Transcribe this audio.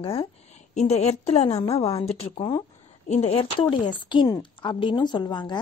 இந்த எர்த்தில் நாம் வாழ்ந்துட்டுருக்கோம். இந்த எர்த்தோடைய ஸ்கின் அப்படின்னு சொல்லுவாங்க.